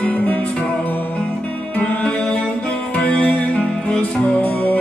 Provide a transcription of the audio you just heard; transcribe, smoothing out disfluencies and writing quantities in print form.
Strong when the wind was gone.